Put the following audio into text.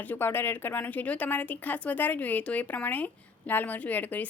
મરચું powder add કરવાનું છે. જો તમારે તીખાસ વધારે જોઈએ તો એ પ્રમાણે લાલ મરચું એડ કરી.